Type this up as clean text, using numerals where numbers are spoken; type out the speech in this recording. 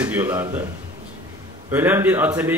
Ediyorlardı. Ölen bir atabey.